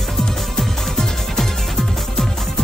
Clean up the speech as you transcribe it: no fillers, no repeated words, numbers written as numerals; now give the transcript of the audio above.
(no speech)